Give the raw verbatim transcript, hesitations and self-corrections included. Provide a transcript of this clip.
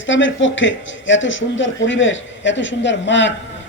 ইসলামের পক্ষে এত সুন্দর পরিবেশ, এত সুন্দর মাঠ।